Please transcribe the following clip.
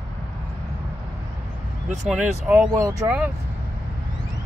This one is all-wheel drive.